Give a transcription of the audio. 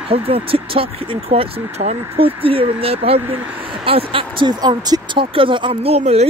I haven't been on TikTok in quite some time. Posted here and there, but I haven't been as active on TikTok as I am normally.